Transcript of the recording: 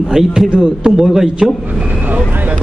아이패드 또 뭐가 있죠?